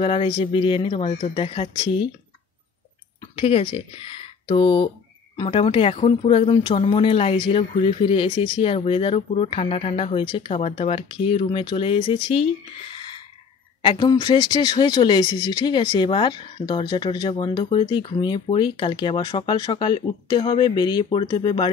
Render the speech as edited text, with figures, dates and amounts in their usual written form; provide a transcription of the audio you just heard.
বেলার এই যে বিরিয়ানি তোমাদের তো দেখাচ্ছি, ঠিক আছে। তো মোটামুটি এখন পুরো একদম চনমনে লাগছিল, ঘুরে ফিরে এসেছি আর ওয়েদারও পুরো ঠান্ডা ঠান্ডা হয়েছে। খাবার দাবার খেয়ে রুমে চলে এসেছি, একদম ফ্রেশ ট্রেশ হয়ে চলে এসেছি, ঠিক আছে। এবার দরজা টরজা বন্ধ করে দিই, ঘুমিয়ে পড়ি। কালকে আবার সকাল সকাল উঠতে হবে, বেরিয়ে পড়তে হবে বাড়ি।